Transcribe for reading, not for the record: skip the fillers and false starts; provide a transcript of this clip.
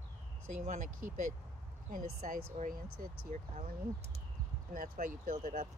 So you want to keep it kind of size oriented to your colony, and that's why you build it up.